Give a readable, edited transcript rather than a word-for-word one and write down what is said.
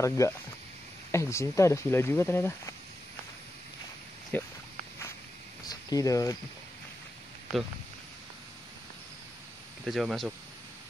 Harga. Di sini tuh ada villa juga ternyata. Yuk. Sekidot. Tuh. Kita coba masuk.